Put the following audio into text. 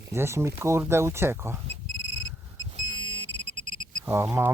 Gdzieś mi kurde uciekło. O, mam.